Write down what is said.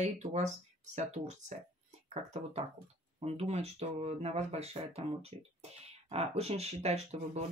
У вас вся Турция. Как-то вот так вот. Он думает, что на вас большая там очередь. Очень считает, что вы